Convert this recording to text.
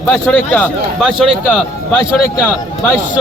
2200 টাকা, 2200 টাকা, 2200 টাকা, 2200।